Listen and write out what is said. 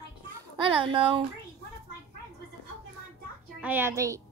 I don't know. I had the.